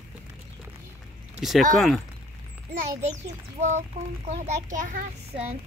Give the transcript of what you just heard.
Isso é cana? Não, daqui vou concordar que é ração.